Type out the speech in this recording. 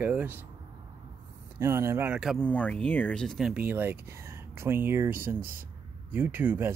Goes. You know, in about a couple more years, it's going to be like 20 years since YouTube has.